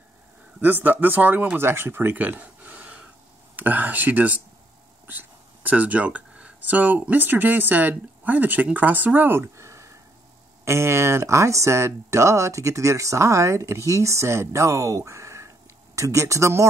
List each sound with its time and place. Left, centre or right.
0.6 s speech: right